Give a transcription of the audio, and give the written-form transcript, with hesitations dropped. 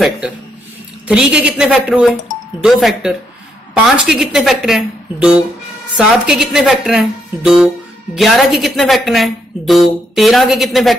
Factor. 3 के कितने factor हुए? 2 फैक्टर। 5 के कितने फैक्टर हैं? 2। 7 के कितने फैक्टर हैं? 2। 11 के कितने फैक्टर हैं? 2। 13 के कितने फैक्टर?